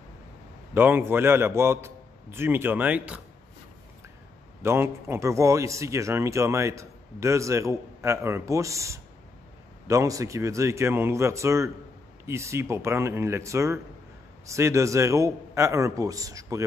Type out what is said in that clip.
Donc voilà la boîte du micromètre. Donc on peut voir ici que j'ai un micromètre de 0 à 1 pouce. Donc ce qui veut dire que mon ouverture ici pour prendre une lecture, c'est de 0 à 1 pouce. Je pourrais